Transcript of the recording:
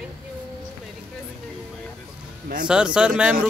Sir sir ma'am.